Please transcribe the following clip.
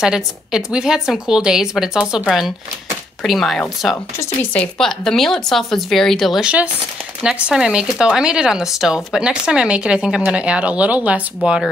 We've had some cool days, but it's also been pretty mild, so just to be safe. But the meal itself was very delicious. Next time I make it though, I made it on the stove, but next time I make it, I think I'm going to add a little less water.